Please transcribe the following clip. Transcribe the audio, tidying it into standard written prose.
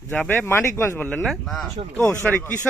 যাবে মানিকগঞ্জ বললেন না? ও সরি, কিশোর।